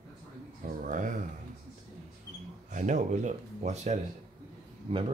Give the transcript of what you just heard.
Around. I know, but look, watch that. Remember?